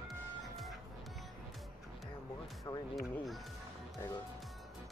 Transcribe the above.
Damn boy, come and me. There goes.